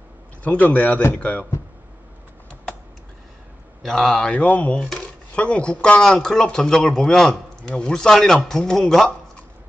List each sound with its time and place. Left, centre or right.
0.4 s speech: left
3.8 s speech: centre
4.4 s speech: left; by 9.1 s centre